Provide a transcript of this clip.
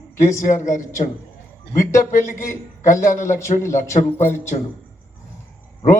కేసీఆర్ గారు ఇచ్చాడు. బిడ్డ పెళ్లికి కళ్యాణ లక్ష్మిని 1,00,000 రూపాయలు ఇచ్చాడు.